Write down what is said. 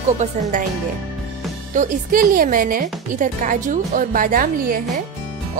को पसंद आएंगे। तो इसके लिए मैंने इधर काजू और बादाम लिए हैं।